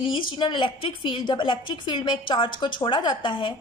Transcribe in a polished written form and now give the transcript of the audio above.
Released in an electric field, जब electric field में एक चार्ज को छोड़ा जाता है।